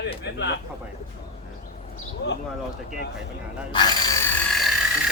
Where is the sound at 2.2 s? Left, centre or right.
Left.